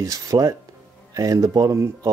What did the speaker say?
Is flat, and the bottom